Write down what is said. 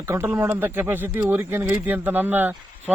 Control ಮಾಡುವಂಥ capacity ಓರಿಕೇನ್ಗೆ ಐತಿ ಅಂತ ನನ್ನ.